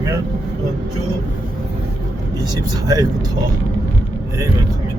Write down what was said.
이번 주 24일부터 여행을 갑니다.